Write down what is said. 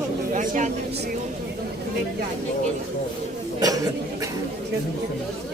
Ben geldim şuraya oturdum. Dilek geldi.